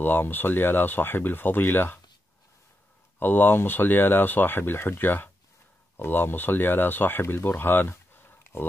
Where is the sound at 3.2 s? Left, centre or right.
Left.